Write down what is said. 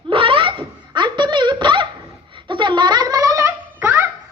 महाराज, आणि तुम्ही इथं? तसे महाराज म्हणाले, का?